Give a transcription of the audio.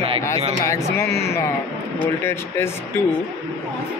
As the maximum voltage is 2.